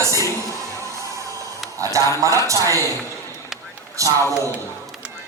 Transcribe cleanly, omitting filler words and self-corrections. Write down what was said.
ศิลป์ อาจารย์มนัสชัย ชาววงศ์